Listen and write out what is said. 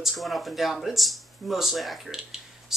It's going up and down, but it's mostly accurate.